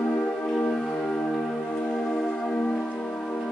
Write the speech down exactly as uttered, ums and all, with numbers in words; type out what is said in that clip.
(no speech)